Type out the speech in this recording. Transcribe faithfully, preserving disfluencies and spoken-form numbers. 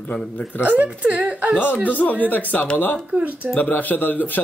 Jak O, jak ty, ale No, śmiesznie. Dosłownie tak samo, no. Kurczę. Dobra, wsiadaj, wsiadaj.